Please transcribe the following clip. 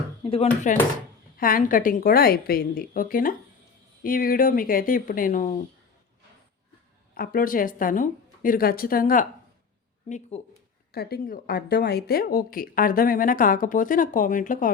ఇదిగోండి friends, hand cutting కూడా అయిపోయింది. ఓకేనా? ఈ వీడియో మీకైతే ఇప్పుడు నేను అప్లోడ్ చేస్తాను. మీరు ఖచ్చితంగా మీకు కటింగ్ అర్థం అయితే ఓకే, అర్థం ఏమైనా కాకపోతే నాకు కామెంట్లో.